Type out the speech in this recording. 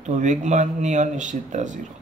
તો વેગમાનની અનિશ્ચિતતા ઝીરો.